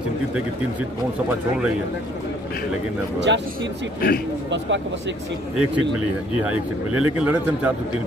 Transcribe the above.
चिंतित थे कि 3 सीट कौन सपा छोड़ रही है, लेकिन अब 403 सीट बसपा को बस एक सीट मिली है। जी हाँ, एक सीट मिली है, लेकिन लड़े थे हम 403।